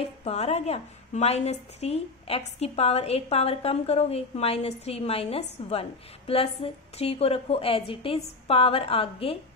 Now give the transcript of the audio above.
बाहर आ गया, -3 x की पावर एक पावर कम करोगे -3 - 1 प्लस 3 को रखो as it is, power आगे।